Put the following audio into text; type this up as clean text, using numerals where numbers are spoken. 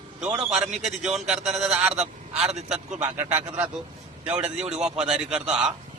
थोडंफार मी कधी जेवण करताना जरा अर्धा अर्धे चटकून भाकर टाकत राहतो, तेवढ्यात एवढी वफादारी करतो हा.